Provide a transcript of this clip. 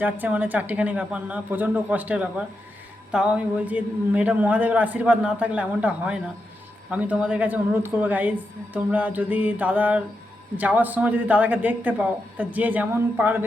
যাচ্ছে মানে চারটিখানি ব্যাপার না, প্রচণ্ড কষ্টের ব্যাপার। তাও আমি বলছি, এটা মহাদেবের আশীর্বাদ না থাকলে এমনটা হয় না। আমি তোমাদের কাছে অনুরোধ করবো গাইজ, তোমরা যদি দাদার যাওয়ার সময় যদি দাদাকে দেখতে পাও, তা যে যেমন পারবে।